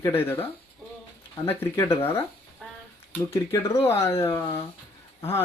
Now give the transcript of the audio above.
Cricket అవుతాడా అన్న? క్రికెటరా? నువ్వు క్రికెటరు.